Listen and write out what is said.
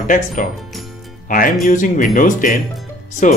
Desktop. I am using Windows 10, so